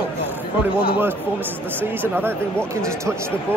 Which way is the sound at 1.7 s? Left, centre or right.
Centre.